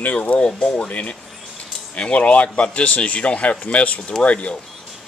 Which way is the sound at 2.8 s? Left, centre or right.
Left.